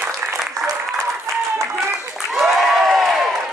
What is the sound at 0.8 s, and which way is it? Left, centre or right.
Applause, centre.